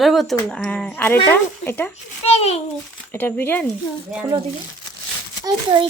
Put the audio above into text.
বোতল, হ্যাঁ। আর এটা এটা এটা বিরিয়ানি। খুলো দিকে। এই তো।